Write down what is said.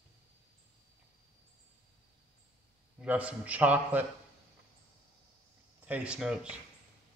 We got some chocolate taste notes.